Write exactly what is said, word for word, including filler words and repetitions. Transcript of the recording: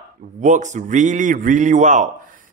It works really, really well.